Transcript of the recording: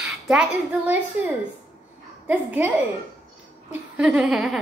That is delicious. That's good.